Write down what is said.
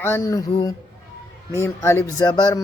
আনহু, মিম আলিফ জাবার।